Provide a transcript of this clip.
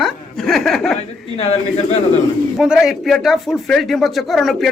3000 নিচের বেচা যাবে না। বন্ধুরা, এই পেয়ারটা ফুল ফ্রেশ ডিম বাচ্চা করানো পেয়ার।